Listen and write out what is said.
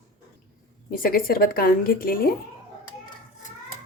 मी सगळे सरबत गाळून घेतलेली आहे.